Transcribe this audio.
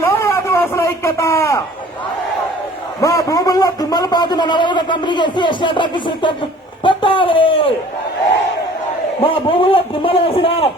ఆదివాసుల ఐక్యత. మా భూముల్లో దిమ్మలు పాతిన నవయుగ కంపెనీకి SC ST atrocity పెట్టాలి. మా భూముల్లో దిమ్మలు వేసిన.